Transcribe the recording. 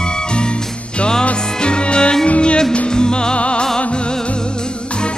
T'astregne 'e mmane.